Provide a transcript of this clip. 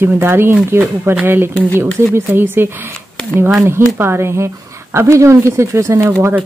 जिम्मेदारी इनके ऊपर है, लेकिन ये उसे भी सही से निभा नहीं पा रहे हैं। अभी जो उनकी सिचुएशन है वो बहुत।